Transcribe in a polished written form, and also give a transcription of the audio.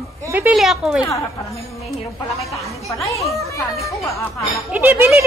Bibili ako, wait. Ah, parang may hirap pala, may kanin pala eh. Sabi ko, akala ko. Hindi, bili.